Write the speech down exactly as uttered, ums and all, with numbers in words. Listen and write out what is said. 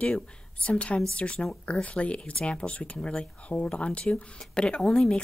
Do. Sometimes there's no earthly examples we can really hold on to, but it only makes